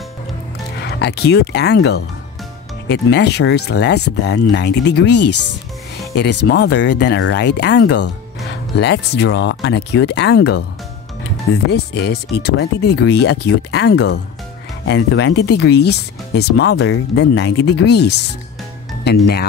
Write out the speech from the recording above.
Acute angle. It measures less than 90 degrees. It is smaller than a right angle. Let's draw an acute angle. This is a 20-degree acute angle, and 20 degrees is smaller than 90 degrees. And now,